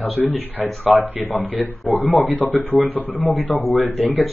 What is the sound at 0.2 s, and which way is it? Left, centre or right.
Speech, centre.